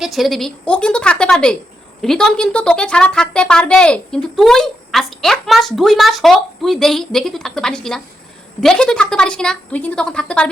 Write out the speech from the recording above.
ছেড়ে দিবি, ও কিন্তু থাকতে পারবে। রিতম কিন্তু তোকে ছাড়া থাকতে পারবে, কিন্তু তুই আজকে 1 মাস 2 মাস হোক, তুই দেখি তুই থাকতে পারিস কিনা, দেখি তুই থাকতে পারিস কিনা, তুই কিন্তু তখন থাকতে পারবি।